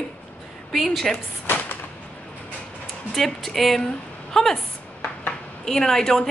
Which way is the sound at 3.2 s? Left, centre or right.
Centre.